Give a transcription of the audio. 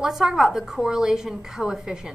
Let's talk about the correlation coefficient.